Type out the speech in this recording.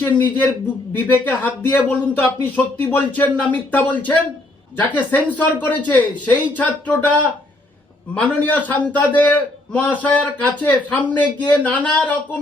নিজের বিবেকে হাত দিয়ে বলুন তো, আপনি সত্যি বলছেন না মিথ্যা বলছেন? যাকে সেন্সর করেছে সেই ছাত্রটা মাননীয় শান্তা দে মহাশয়ের কাছে সামনে গিয়ে নানা রকম।